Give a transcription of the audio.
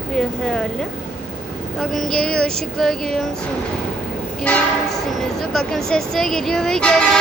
Bir herhalde. Bakın geliyor, ışıkları görüyor musunuz? Görmüşsünüzdür. Bakın sesler geliyor ve geldi.